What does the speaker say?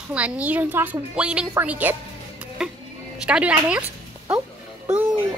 Polynesian sauce waiting for me. Get. Just gotta do that dance. Oh, boom.